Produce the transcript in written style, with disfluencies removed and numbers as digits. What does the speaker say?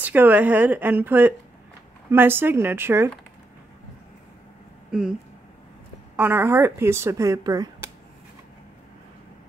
Let's go ahead and put my signature on our heart piece of paper.